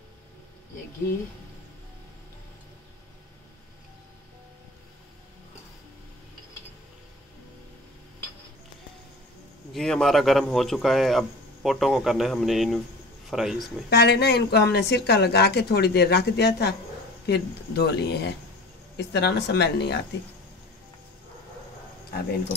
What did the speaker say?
ये घी। घी हमारा गर्म हो चुका है। अब पोटों को करना है हमने इन फ्राई। इसमें पहले ना इनको हमने सिरका लगा के थोड़ी देर रख दिया था, फिर धो लिए हैं। इस तरह ना स्मेल नहीं आती। अब इनको।